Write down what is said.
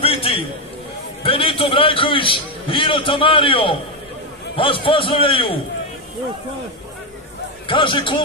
Biti Benito Brajković i Irota Mario vas pozdravljaju. Kaže klub.